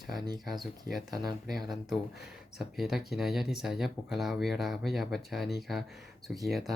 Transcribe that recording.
anīghā sukhī attānaṃ pariharantu. Sabbe dakkhiṇāya disāya puggalā averā abyāpajjhā anīghā sukhī attānaṃ.